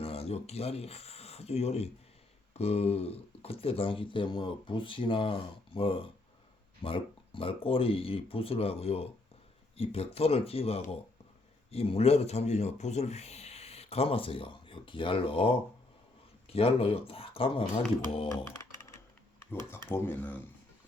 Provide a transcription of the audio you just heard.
요 끼알이 아주 요리 그때 당시 때 뭐 붓이나 뭐 말꼬리 이 붓을 하고요, 이 백토를 찍어하고 이 물레로 참지 붓을 휙 감았어요. 요 기알로 요 딱 감아 가지고 요 딱 보면은.